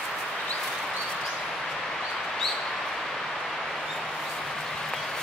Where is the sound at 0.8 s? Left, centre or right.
Centre.